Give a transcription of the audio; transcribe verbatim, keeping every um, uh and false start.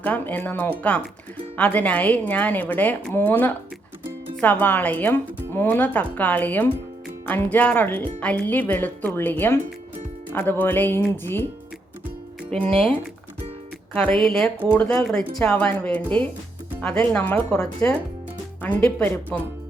എന്ന് നോക്കാം. അതിനായി ഞാനിവിടെ മൂന്ന് സവാളയും മൂന്ന് തക്കാളിയും അഞ്ചാറ് അല്ലി വെളുത്തുള്ളിയും അതുപോലെ ഇഞ്ചി, പിന്നെ കറിയിൽ കൂടുതൽ റിച്ച് ആവാൻ വേണ്ടി അതിൽ നമ്മൾ കുറച്ച് അണ്ടിപ്പരിപ്പും.